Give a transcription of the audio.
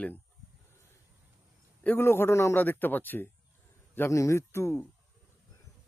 এগুলো ঘটনা আমরা দেখতে পাচ্ছি যে আপনি মৃত্যু।